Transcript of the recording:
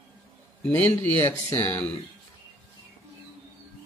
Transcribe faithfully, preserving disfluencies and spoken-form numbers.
Main reaction.